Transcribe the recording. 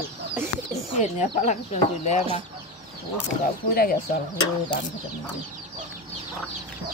নিয়ে পালা তুলে না ও পুরা গেছে ধান খেতে মধ্যে।